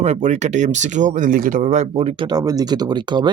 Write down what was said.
পরীক্ষাটা এমসিকিউ হবে না লিখিত হবে? ভাই, পরীক্ষাটা হবে লিখিত পরীক্ষা হবে।